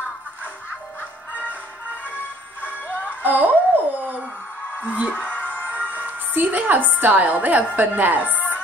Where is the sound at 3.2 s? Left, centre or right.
Right.